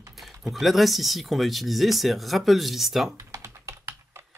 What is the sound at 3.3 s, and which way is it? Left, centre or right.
Typing, right.